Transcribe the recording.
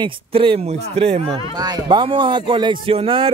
Extremo, extremo. Vaya. Vamos a coleccionar.